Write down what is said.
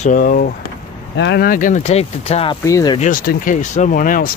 So I'm not going to take the top either, just in case someone else